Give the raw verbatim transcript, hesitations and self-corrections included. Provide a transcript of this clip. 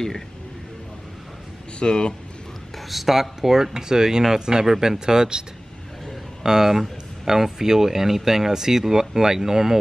Here. So stock port, so you know it's never been touched. Um, I don't feel anything. I see like normal.